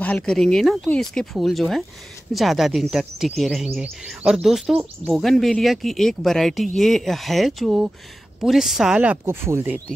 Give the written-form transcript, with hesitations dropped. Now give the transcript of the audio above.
भाल करेंगे ना तो इसके फूल जो है ज़्यादा दिन तक टिके रहेंगे। और दोस्तों बोगनवेलिया की एक वैरायटी ये है जो पूरे साल आपको फूल देती।